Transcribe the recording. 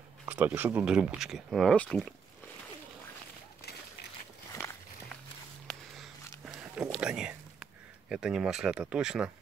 Кстати, что тут грибочки? А, растут. Вот они. Это не маслята точно.